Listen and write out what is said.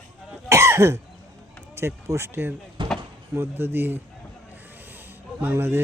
চেকপোস্টের মধ্য দিয়ে বাংলাদেশ।